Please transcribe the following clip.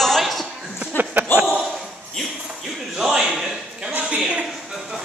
Well, you designed it. Come up here.